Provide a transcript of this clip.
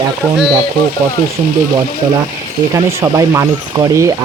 এখন দেখো কত সুন্দর বটতলা, এখানে সবাই মানত করে।